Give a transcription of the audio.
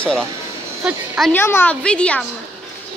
Sarà. Andiamo a vediamo.